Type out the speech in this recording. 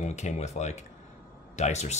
One came with like dice or